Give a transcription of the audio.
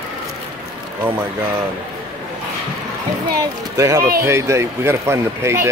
Oh my God. They have a payday. We got to find the payday.